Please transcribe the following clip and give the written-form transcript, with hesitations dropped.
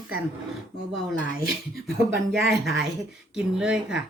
กันบ่เว้าหลาย บ่บรรยายหลาย กินเลยค่ะ